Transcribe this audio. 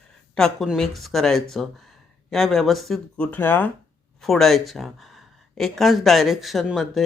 टाकून मिक्स करायचं. या व्यवस्थित गुठळ्या फोडायच्या एकाच डायरेक्शनमध्ये.